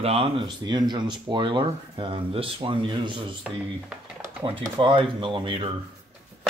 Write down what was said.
On is the engine spoiler, and this one uses the 25 millimeter.